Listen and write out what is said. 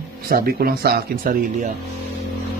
Sabi ko lang sa akin sarili ah.